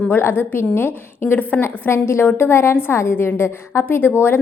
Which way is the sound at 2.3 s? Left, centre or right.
Left.